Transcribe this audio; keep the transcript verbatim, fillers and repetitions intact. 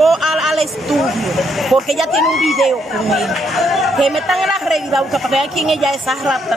Al, al estudio, porque ella tiene un video con él. Que metan en la red y la buscan para que vean quién ella es, esa rata.